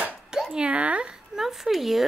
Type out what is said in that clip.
Yeah, not for you.